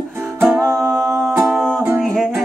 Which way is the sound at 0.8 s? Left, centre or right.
Centre.